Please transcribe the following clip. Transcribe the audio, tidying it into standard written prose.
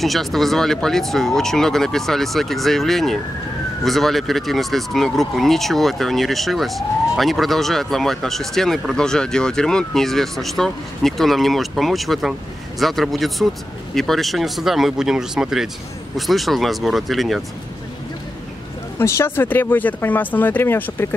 Очень часто вызывали полицию, очень много написали всяких заявлений, вызывали оперативно-следственную группу, ничего этого не решилось. Они продолжают ломать наши стены, продолжают делать ремонт, неизвестно что, никто нам не может помочь в этом. Завтра будет суд, и по решению суда мы будем уже смотреть, услышал нас город или нет. Ну, сейчас вы требуете, я так понимаю, основное требование, чтобы